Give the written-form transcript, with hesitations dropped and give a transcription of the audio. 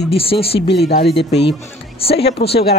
De sensibilidade DPI, seja para o seu